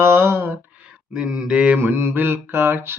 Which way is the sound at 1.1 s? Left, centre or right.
Centre.